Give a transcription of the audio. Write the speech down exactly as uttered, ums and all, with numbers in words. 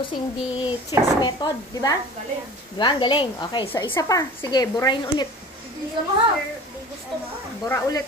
Using the chicks method, di ba? Galing. Di ba? Ang galing. Okay, so isa pa. Sige, burahin ulit. Isa pa. Bura ulit.